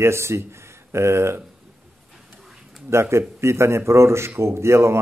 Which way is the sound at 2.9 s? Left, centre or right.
Right.